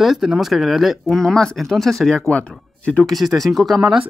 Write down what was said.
3 tenemos que agregarle uno más, entonces sería 4. Si tú quisiste 5 cámaras,